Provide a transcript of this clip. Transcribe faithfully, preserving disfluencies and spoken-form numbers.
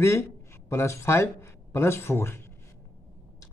Three plus five plus four.